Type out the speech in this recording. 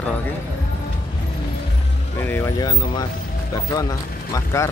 Aquí. Miren, van llegando más personas, más carros.